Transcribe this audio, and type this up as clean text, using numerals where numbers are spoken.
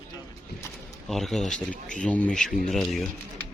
Arkadaşlar 315 bin lira diyor.